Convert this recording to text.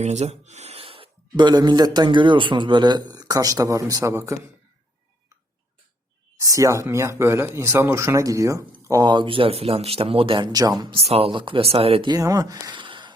Evinize. Böyle milletten görüyorsunuz, böyle karşıda var mesela bakın. Siyah miyah böyle. İnsanın hoşuna gidiyor. Aa güzel filan işte modern cam, sağlık vesaire diye ama.